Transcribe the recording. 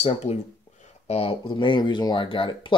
Simply the main reason why I got it.